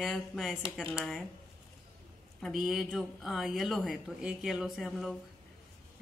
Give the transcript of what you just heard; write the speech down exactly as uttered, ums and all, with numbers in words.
में ऐसे करना है। अभी ये जो येलो है तो एक येलो से हम लोग।